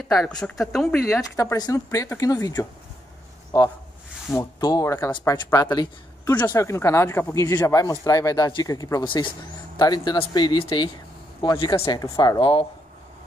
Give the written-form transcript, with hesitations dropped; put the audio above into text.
Metálico, só que tá tão brilhante que tá parecendo preto aqui no vídeo. Ó, motor, aquelas partes prata ali. Tudo já saiu aqui no canal, daqui a pouquinho a gente já vai mostrar e vai dar as dicas aqui pra vocês. Tá entrando nas playlists aí com as dicas certas. O farol.